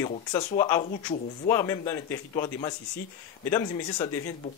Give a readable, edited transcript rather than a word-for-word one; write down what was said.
Que ce soit à Rutshuru, voire même dans les territoires des Masisi, mesdames et messieurs, ça devient beaucoup.